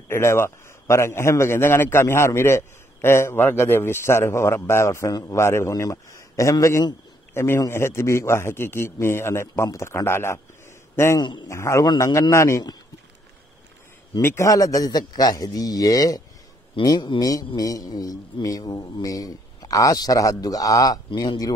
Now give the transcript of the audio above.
އެޅޭ ވަރަށް. އެހެންވެގެން ދެން އަނެއްކާ މިހާރު މިރޭ ވަރަށް ގަދަޔަށް ވިއްސާރަވެފަ ވަރަށް ބައިވަރު ފެން ވާރޭ ވެހުނީމަ. އެހެންވެގެން އެމީހުން އެހެ ތިބީ ވާހަކައަކީ މި އަނެއް ޕަމްޕުތައް ކަނޑާލާ. ދެން އަޅުގަނޑު ނަންގަންނާނީ މިކަހަލަ ދަތިތަކަކާ ހެދިއްޔޭ މި އާ ސަރަހައްދުގަ އާ މީހުން ދިރިއުޅޭ.